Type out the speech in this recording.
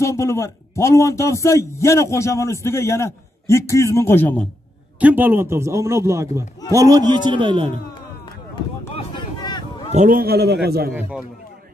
So'm puli bor. Polvon topsa yana qo'shaman ustiga, yana 200 ming qo'shaman. Kim polvon topsa? Allohu akbar. Polvon yechinib aylaning. Polvon g'alaba qozondi.